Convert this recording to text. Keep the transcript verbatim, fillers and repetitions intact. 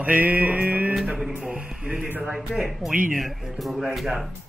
へご自宅にこう入れていただいて、お、いいね。えー、どのぐらいじゃあ。